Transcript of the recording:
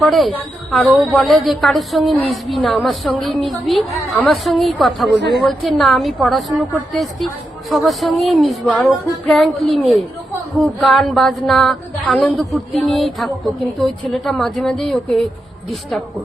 করে আর ও বলে যে কারোর সঙ্গে মিশবি না, আমার সঙ্গেই মিশবি, আমার সঙ্গেই কথা বলবি। ও বলছে না, আমি পড়াশুনো করতে এসেছি, সবার সঙ্গেই মিশবো। আর ও খুব ফ্র্যাঙ্কলি মেয়ে, খুব গান বাজনা আনন্দ ফুর্তি নিয়েই থাকতো, কিন্তু ওই ছেলেটা মাঝে মাঝেই ওকে ডিস্টার্ব করতো।